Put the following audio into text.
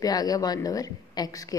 पे आ गया 1 over x square.